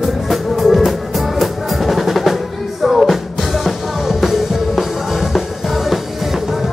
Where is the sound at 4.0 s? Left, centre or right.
Centre.